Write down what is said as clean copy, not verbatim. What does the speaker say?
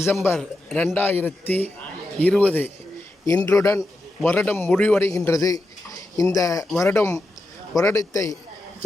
December 2020 இன்றுடன் வருடம் முடிவடைகின்றது. இந்த வருடத்தை.